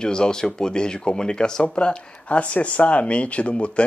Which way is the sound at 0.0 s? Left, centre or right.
Centre.